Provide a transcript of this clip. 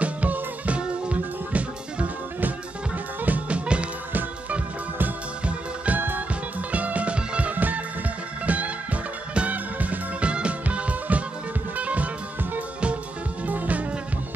(no speech)